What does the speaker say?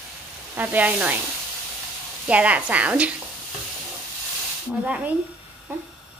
That'd be very annoying. Yeah, that sound. What does that mean? Huh?